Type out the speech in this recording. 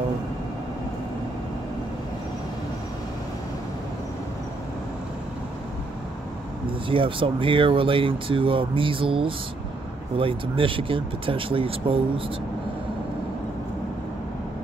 You have something here relating to measles, relating to Michigan, potentially exposed.